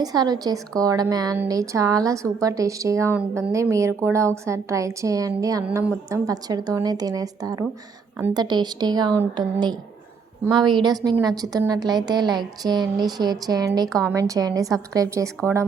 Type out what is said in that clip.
Serve చేసుకోవడమే అండి. చాలా సూపర్ టేస్టీగా ఉంటుంది. మీరు కూడా ఒకసారి ట్రై చేయండి. అన్నం మొత్తం పచ్చడితోనే తినేస్తారు, అంత టేస్టీగా ఉంటుంది. మా వీడియోస్ మీకు నచ్చుతున్నట్లయితే లైక్ చేయండి, షేర్ చేయండి, కామెంట్ చేయండి, సబ్స్క్రైబ్ చేసుకోవడం.